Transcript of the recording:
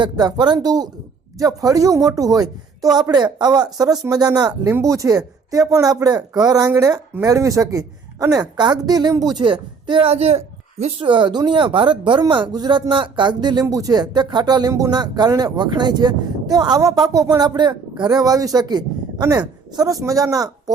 શકતા, પરંતુ જે ફળિયું મોટું હોય તો આપણે આવા સરસ મજાના લીંબુ છે તે પણ આપણે ઘર આંગણે મેળવી શકીએ. અને કાગદી લીંબુ છે તે આજે વિશ્વ દુનિયા ભારતભરમાં ગુજરાતના કાગદી લીંબુ છે તે ખાટા લીંબુના કારણે વખણાય છે. તો આવા પાકો પણ આપણે ઘરે વાવી શકીએ અને સરસ મજાના.